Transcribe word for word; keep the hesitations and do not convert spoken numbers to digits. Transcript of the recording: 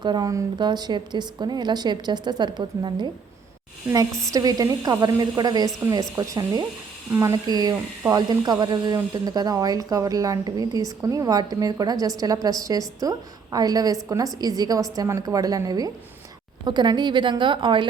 ఒక రౌండ్గా షేప్ తీసుకుని ఇలా షేప్ చేస్తే సరిపోతుందండి. నెక్స్ట్ వీటిని కవర్ మీద కూడా వేసుకుని వేసుకోవచ్చండి. మనకి పాలిథిన్ కవర్ ఉంటుంది కదా, ఆయిల్ కవర్ లాంటివి తీసుకుని వాటి మీద కూడా జస్ట్ ఇలా ప్రెస్ చేస్తూ ఆయిల్లో వేసుకున్న ఈజీగా వస్తాయి మనకి వడలు అనేవి. ఓకేనండి, ఈ విధంగా ఆయిల్.